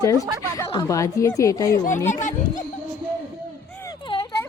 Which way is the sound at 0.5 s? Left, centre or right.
Centre.